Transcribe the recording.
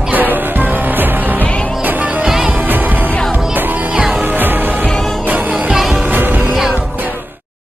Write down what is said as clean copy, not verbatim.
Yo. Yippee-yay! Yo. Yippee-yo. Yippee-yay! Yo.